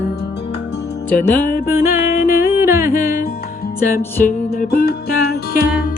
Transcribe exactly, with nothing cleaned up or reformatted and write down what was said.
저 넓은 하늘에 잠시 널 부탁해.